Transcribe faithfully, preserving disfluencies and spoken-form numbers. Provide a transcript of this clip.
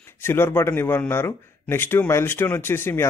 Silver button ఇవ్వనున్నారు. Next mile stone వచ్చేసి మీ.